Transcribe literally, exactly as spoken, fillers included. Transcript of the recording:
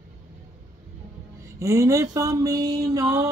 And if I'm being